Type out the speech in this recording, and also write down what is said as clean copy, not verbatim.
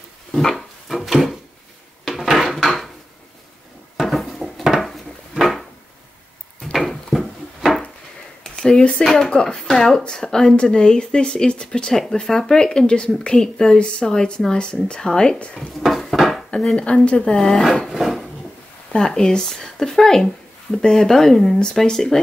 So you'll see I've got felt underneath. This is to protect the fabric and just keep those sides nice and tight. And then under there, that is the frame, the bare bones basically.